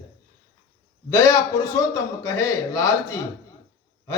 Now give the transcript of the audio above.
દયા પુરુષોત્તમ કહે લાલજી.